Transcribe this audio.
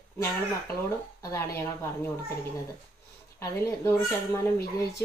ഞങ്ങൾ മക്കളോടും അതാണ് ഞങ്ങൾ പറഞ്ഞു കൊടുത്തിരിക്കുന്നത്. അതിൽ 100% വിജയിച്ചു.